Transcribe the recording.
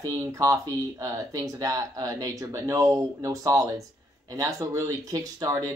Coffee, things of that nature, but no solids. And that's what really kick-started.